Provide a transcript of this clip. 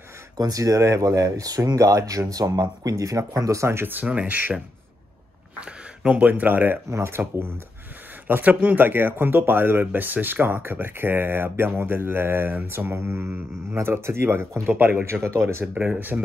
Considerevole il suo ingaggio, insomma, quindi fino a quando Sanchez non esce non può entrare un'altra punta. L'altra punta che a quanto pare dovrebbe essere Scamacca, perché abbiamo insomma, una trattativa che a quanto pare col giocatore sembrerebbe.